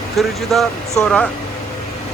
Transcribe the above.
Kırıcıda sonra.